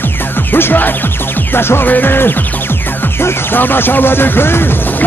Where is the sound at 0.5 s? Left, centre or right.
Left.